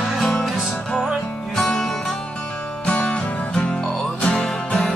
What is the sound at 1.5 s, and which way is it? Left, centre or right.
Music, centre.